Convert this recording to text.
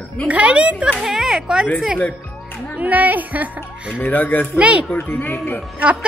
घड़ी तो है, कौन से? नहीं। तो मेरा गैस तो नहीं। बिल्कुल ठीक निकला। आपका।